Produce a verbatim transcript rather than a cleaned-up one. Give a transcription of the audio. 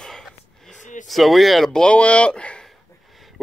So we had a blowout.